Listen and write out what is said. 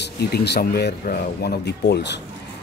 Eating somewhere one of the poles.